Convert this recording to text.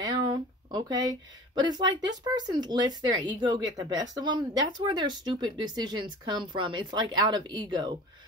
Down, okay? But it's like this person lets their ego get the best of them. That's where their stupid decisions come from. It's like out of ego.